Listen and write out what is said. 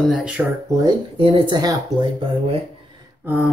On that shark blade, and it's a half blade, by the way.